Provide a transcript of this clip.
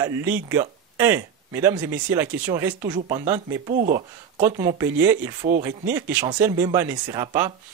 Ligue 1. Mesdames et messieurs, la question reste toujours pendante, mais pour contre Montpellier, il faut retenir que Chancel Mbemba ne sera pas.